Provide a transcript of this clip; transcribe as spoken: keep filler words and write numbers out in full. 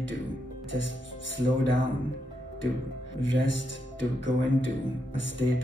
To just slow down, to rest, to go into a state.